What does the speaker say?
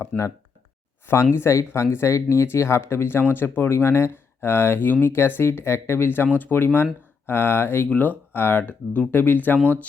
আপনার ফাঙ্গিসাইড নিয়েছি half table চামচের পরিমাণে, humic acid 1 table চামচ পরিমাণ, এইগুলো, আর 2 টেবিল চামচ।